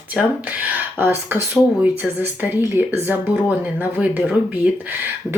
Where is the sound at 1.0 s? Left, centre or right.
Right.